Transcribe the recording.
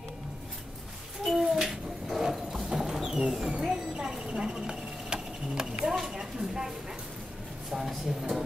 伤心啊。